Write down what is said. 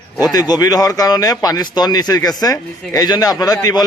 অতি গভীর হওয়ার কারণে পানির স্তর নিচে গেছে, এই জন্য আপনারা টিউবওয়েল।